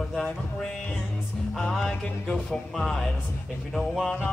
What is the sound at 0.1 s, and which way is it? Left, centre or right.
Music, centre.